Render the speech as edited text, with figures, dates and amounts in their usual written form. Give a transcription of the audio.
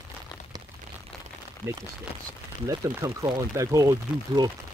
Make mistakes. Let them come crawling back. Oh, dude, bro.